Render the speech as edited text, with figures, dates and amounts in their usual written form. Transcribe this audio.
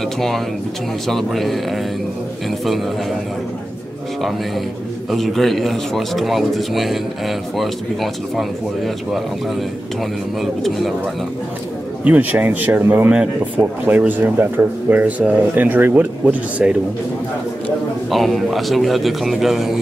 Torn between celebrating and the feeling I have now. So, I mean, it was a great yes for us to come out with this win and for us to be going to the Final Four, yes, but I'm kind of torn in the middle between that right now. You and Shane shared a moment before play resumed after Ware's injury. What did you say to him? I said we had to come together and we